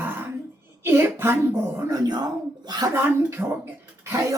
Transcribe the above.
이 관고는요, 화란 개혁.